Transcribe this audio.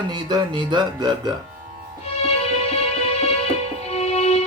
നിധ നിധ ഗ ഗ.